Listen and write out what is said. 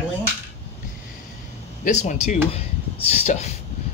This one too, stuff.